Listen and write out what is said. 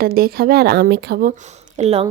দিয়ে খাবে, আর আমি খাবো লঙ্কা।